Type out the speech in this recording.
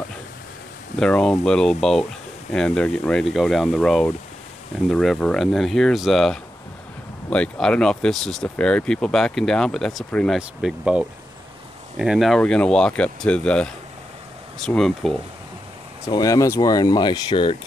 Their own little boat, and they're getting ready to go down the road and the river. And then here's a, like, I don't know if this is the ferry people backing down, but that's a pretty nice big boat. And now we're gonna walk up to the swimming pool. So Emma's wearing my shirt.